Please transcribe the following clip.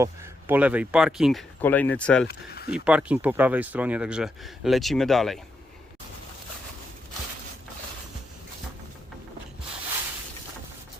Po lewej parking, kolejny cel i parking po prawej stronie, także lecimy dalej.